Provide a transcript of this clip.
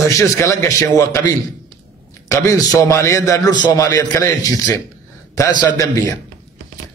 Heshiiska la gasheen waa qabiil, qabiil Soomaaliyeeddaa dhul Soomaaliyeed kala heshiiseen, taasaa dembiya.